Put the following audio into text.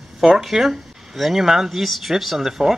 Fork here. Then you mount these strips on the fork.